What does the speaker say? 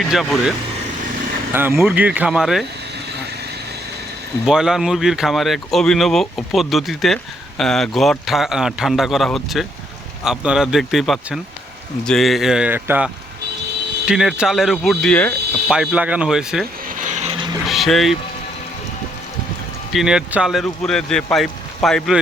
মির্জাপুরে মুরগির খামারে, ব্রয়লার মুরগির খামারে এক অভিনব পদ্ধতিতে ঘর ঠান্ডা করা হচ্ছে। আপনারা দেখতেই পাচ্ছেন যে একটা টিনের চালের উপর দিয়ে পাইপ লাগানো হয়েছে। সেই টিনের চালের উপরে যে পাইপ।